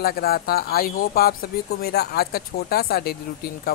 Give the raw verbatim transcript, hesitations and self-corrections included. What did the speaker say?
लग रहा था। I hope आप सभी को मेरा आज का छोटा सा डेली रूटीन का।